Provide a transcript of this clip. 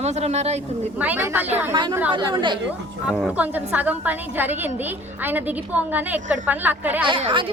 సంవత్సరంన్నర అవుతుంది. మైనంపల్లి హనుమంతరావు గారు ఉన్నారు. అప్పుడు కొంచెం సగం పని జరిగింది. ఆయన దిగిపోగానే ఎక్కడి పనులు అక్కడే.